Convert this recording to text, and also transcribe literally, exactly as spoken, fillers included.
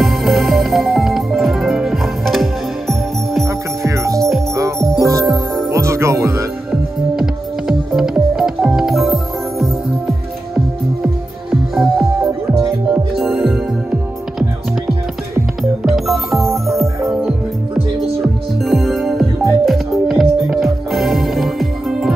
I'm confused. Well, we'll just, we'll just go with it. Your table is ready. Canal Street Cafe and Reveille are now open for table service. View menus on pace big dot com or on our.